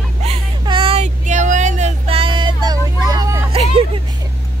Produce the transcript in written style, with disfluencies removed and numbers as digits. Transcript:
Ay, qué bueno está esta muchacha.